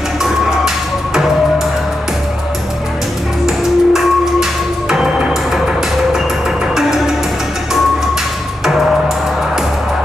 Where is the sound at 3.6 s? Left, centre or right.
Centre.